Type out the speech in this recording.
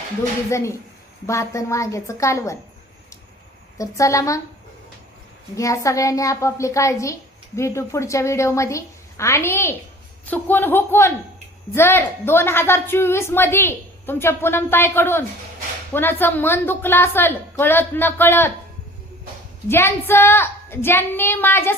दोघी जणी भातन वांग्याचं कालवण. तर चला मग, घ्या सगळ्यांनी आपापली काळजी. भेटू पुढच्या व्हिडिओमध्ये. आणि चुकून हुकून जर 2024 मध्ये तुमच्या पूनमताईकडून कुणाचं मन दुखलं असल, कळत न कळत, ज्यांनी माझ्या.